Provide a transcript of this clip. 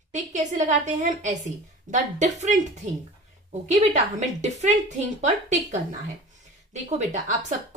टिक कैसे लगाते हैं हम? ऐसे, the different thing. Okay बेटा, हमें डिफरेंट थिंग पर टिक करना है। देखो बेटा, आप सबको।